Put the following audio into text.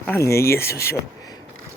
А, ні, є ось.